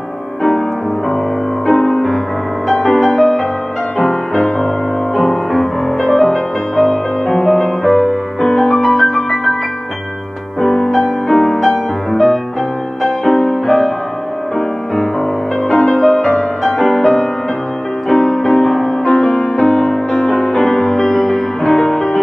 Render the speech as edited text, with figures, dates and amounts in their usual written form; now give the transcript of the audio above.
(no speech)